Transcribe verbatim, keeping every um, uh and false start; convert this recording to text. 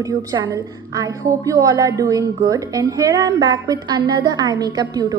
YouTube channel. I hope you all are doing good, and here I am back with another eye makeup tutorial.